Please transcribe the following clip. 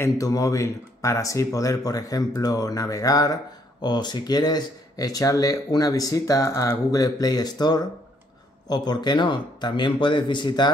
En tu móvil para así poder, por ejemplo, navegar, o si quieres echarle una visita a Google Play Store, o por qué no, también puedes visitar.